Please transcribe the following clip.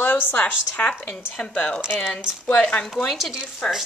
Slash tap and tempo. And what I'm going to do first